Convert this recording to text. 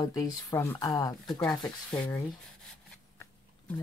These from the Graphics Fairy.